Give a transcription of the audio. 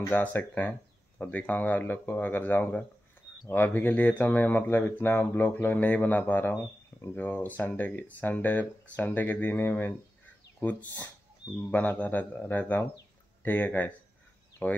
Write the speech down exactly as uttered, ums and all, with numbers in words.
जा सकते हैं, तो दिखाऊंगा आप लोग को अगर जाऊंगा। और अभी के लिए तो मैं मतलब इतना ब्लॉग व्लॉग नहीं बना पा रहा हूँ, जो संडे की संडे संडे के दिन ही मैं कुछ बनाता रह, रहता हूँ। ठीक है गाइस। तो।